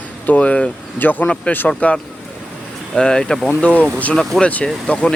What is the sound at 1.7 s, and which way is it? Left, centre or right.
Speech, left.